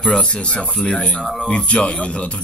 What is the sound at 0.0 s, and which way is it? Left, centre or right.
Speech, centre.